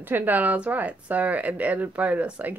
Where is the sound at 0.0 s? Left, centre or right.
Right.